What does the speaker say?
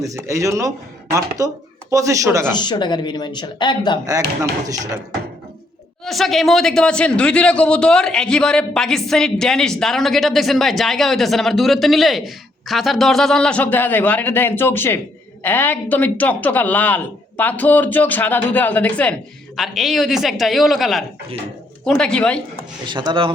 দিছে, এই জন্য মাত্র 2500 টাকা। 2500 টাকার বিনিময় ইনশাল্লাহ, একদম। একদম 2500 টাকা। দর্শক, এই মুহূর্তে দেখতে পাচ্ছেন দুই দুইটা কবুতর, একেবারে পাকিস্তানি ড্যানিশ। দাঁড়ানো গেটআপ দেখছেন ভাই, জায়গা হইতেছে না আমার, দূরত্ব নিলে খাঁচার দরজা জানলা সব দেখা যাবে। আর এটা দেখেন চোখ শেপ একদমই টকটকা লাল, পাথর চোখ, সাদা দুধে আলতা দেখছেন। আর এই হইতেছে একটা ইয়েলো কালার। জি। কোনটা কি ভাই? এই সাদাটা।